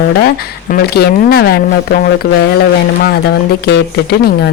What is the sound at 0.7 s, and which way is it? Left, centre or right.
Speech, left.